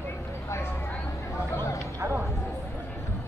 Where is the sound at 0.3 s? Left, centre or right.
Left.